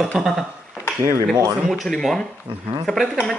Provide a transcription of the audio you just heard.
Tiene limón. Le puse mucho limón. O sea, prácticamente.